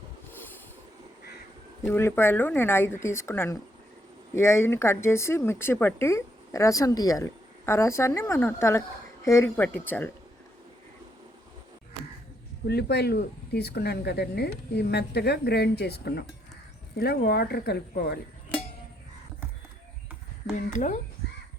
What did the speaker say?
ఈ ఉల్లిపాయలు నేను 5 తీసుకున్నాను. ఈ 5ని కట్ చేసి మిక్సీ పట్టి రసం తీయాలి. ఆ రసాన్ని మనం తల హెయిర్కి పట్టించాలి. ఉల్లిపాయలు తీసుకున్నాను కదండి, ఈ మెత్తగా గ్రైండ్ చేసుకున్నాం. ఇలా వాటర్ కలుపుకోవాలి. దీంట్లో.